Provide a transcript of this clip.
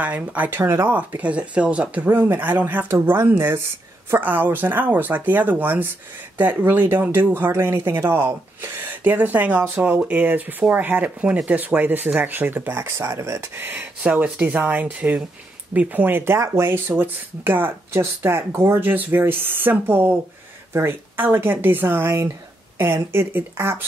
I turn it off because it fills up the room and I don't have to run this for hours and hours like the other ones that really don't do hardly anything at all. The other thing also is, before I had it pointed this way, this is actually the back side of it. So it's designed to be pointed that way, so it's got just that gorgeous, very simple, very elegant design, and it